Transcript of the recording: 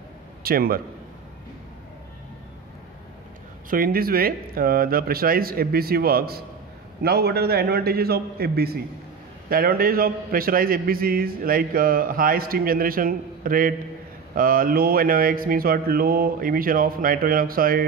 Chamber. So in this way the pressurized FBC works. Now what are the advantages of FBC? The advantages of pressurized FBC is like high steam generation rate, low NOx means what, low emission of nitrogen oxide.